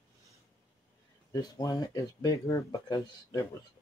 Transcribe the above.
This one is bigger because there was